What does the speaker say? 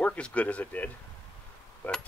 Work as good as it did, but.